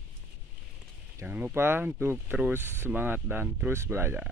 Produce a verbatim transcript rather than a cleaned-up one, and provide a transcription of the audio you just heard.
Jangan lupa untuk terus semangat dan terus belajar.